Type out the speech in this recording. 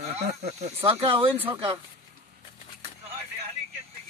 सरका होइन सरका।